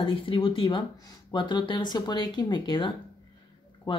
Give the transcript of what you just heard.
Distributiva, 4 tercios por x me queda 4.